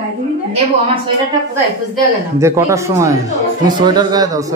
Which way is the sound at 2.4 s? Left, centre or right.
Centre.